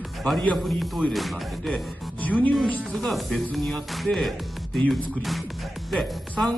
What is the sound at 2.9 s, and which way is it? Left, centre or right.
Speech, centre.